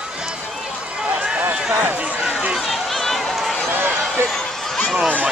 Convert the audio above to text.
Pass, pass, pass. Deep, deep, deep. Kick. Oh my.